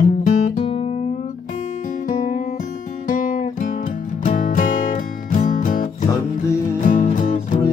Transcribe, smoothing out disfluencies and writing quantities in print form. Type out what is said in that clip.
Sunday is